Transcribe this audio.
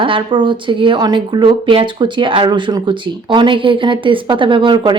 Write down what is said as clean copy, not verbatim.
তারপর হচ্ছে গিয়ে অনেকগুলো পেঁয়াজ কুচি আর রসুন কুচি। অনেকে এখানে তেজপাতা ব্যবহার করে।